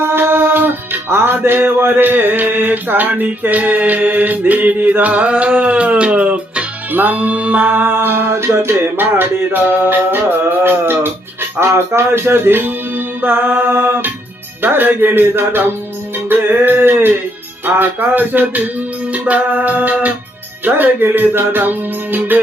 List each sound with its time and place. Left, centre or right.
0.0 s music: right
1.1 s mantra: right
7.8 s music: right
19.1 s mantra: right
20.7 s music: right